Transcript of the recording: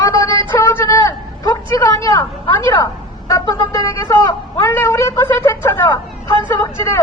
원을 채워주는 복지가 아니라 나쁜 놈들에게서 원래 우리의 것을 되찾아 환수복지를.